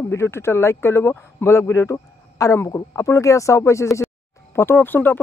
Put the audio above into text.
ভিডিঅ'টো এটা লাইক কৰি ল'ব। বলক, ভিডিঅ'টো আৰম্ভ কৰোঁ। আপোনালোকে ইয়াত চাব পাইছে যে প্ৰথম অপশ্যনটো।